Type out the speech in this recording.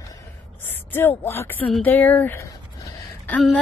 Still walks in there. And